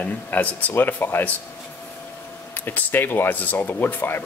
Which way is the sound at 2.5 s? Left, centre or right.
Left.